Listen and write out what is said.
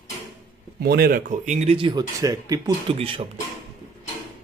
মনে রাখো, ইংরেজি হচ্ছে একটি পর্তুগিজ শব্দ।